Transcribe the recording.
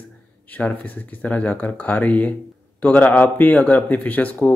Shark fishes किस तरह जाकर खा रही है। तो अगर आप भी अगर अपनी फिशेस को